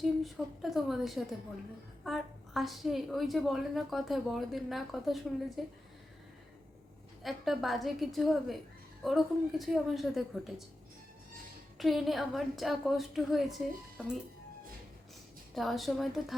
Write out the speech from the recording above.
আমি সবটা তোমাদের সাথে বলবো। আর আসে ওই যে বলে না কথায়, বড়দের না কথা শুনলে যে একটা বাজে কিছু হবে, ওরকম কিছুই আমার সাথে ঘটেছে। ট্রেনে আমার যা কষ্ট হয়েছে, আমি যাওয়ার সময় তো।